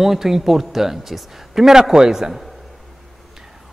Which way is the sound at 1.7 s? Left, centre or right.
Right.